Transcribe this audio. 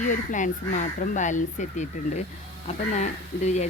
ഈ ഒരു പ്ലാന്റ്സ് മാത്രം ബാലൻസ് എത്തിയിട്ടുണ്ട്. അപ്പോൾ ഞാൻ ഇത് വിചാരിച്ചു.